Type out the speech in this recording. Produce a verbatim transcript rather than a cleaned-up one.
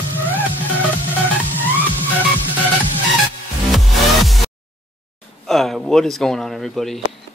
Alright, what is going on, everybody?